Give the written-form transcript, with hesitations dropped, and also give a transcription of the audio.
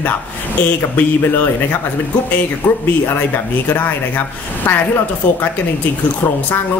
แบบ A กับ B ไปเลยนะครับ อาจจะเป็นกรุ๊ป A กับกรุ๊ป B อะไรแบบนี้ก็ได้นะครับ แต่ที่เราจะโฟกัสกันจริงๆ คือโครงสร้าง